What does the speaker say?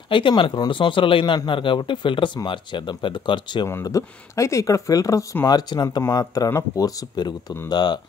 అయితే మనకు 2 సంవత్సరాలు అయింది అంటున్నారు కాబట్టి ఫిల్టర్స్ మార్చేద్దాం, పెద్ద ఖర్చు ఏమి ఉండదు. అయితే ఇక్కడ ఫిల్టర్స్ మార్చినంత మాత్రాన ఫోర్స్ పెరుగుతుందా?